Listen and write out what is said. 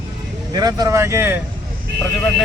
ನಿರಂತರವಾಗಿ ಪ್ರತಿಭಟನೆ.